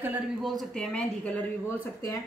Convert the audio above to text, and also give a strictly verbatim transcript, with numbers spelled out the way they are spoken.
Colour भी बोल सकते हैं, मेहंदी कलर भी बोल सकते हैं।